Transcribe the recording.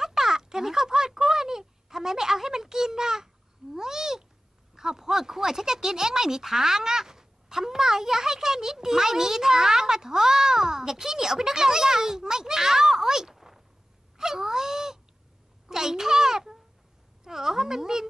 ตะเธอมีข้าวโพดคั่วนี่ทำไมไม่เอาให้มันกินน่ะ เฮ้ย ข้าวโพดคั่วฉันจะกินเองไม่มีทางอะ ทำไมอะให้แค่นิดเดียว ไม่มีทางมาโทษ อย่าขี้เหนียวไปนักเลยนะ ไม่เอาโอ้ย โอ้ย ใจแคบ โอ้มันบิน